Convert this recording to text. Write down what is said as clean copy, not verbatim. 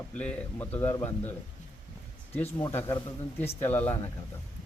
आपले मतदार बांधव आहे, तेच मोठा करतात आणि तेच त्याला लहान करतात.